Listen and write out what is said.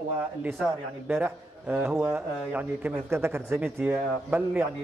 واللي صار يعني البارح هو يعني كما ذكرت زميلتي قبل يعني.